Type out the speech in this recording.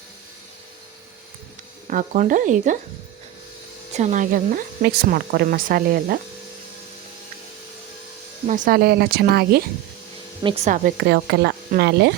ಹಾಕ್ಕೊಂಡು ಈಗ ಚೆನ್ನಾಗಿ ಅದನ್ನ ಮಿಕ್ಸ್ ಮಾಡ್ಕೊರಿ. ಮಸಾಲೆ ಎಲ್ಲ ಚೆನ್ನಾಗಿ ಮಿಕ್ಸ್ ಆಗ್ಬೇಕ್ರಿ ಅವಕ್ಕೆಲ್ಲ ಮೇಲೆ.